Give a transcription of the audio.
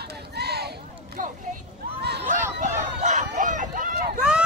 Go, Kate.